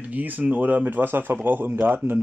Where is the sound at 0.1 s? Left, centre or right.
Right.